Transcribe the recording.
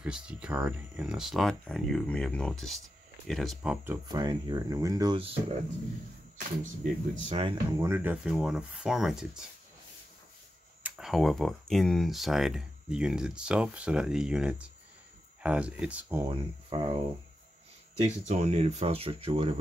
SD card in the slot, and you may have noticed it has popped up fine here in the Windows, so that seems to be a good sign. I'm going to definitely want to format it, however, inside the unit itself, so that the unit has its own file, takes its own native file structure, whatever.